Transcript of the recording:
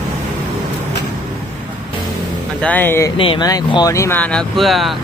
มันจะให้นี่มันให้คอนี่มานะเพื่อ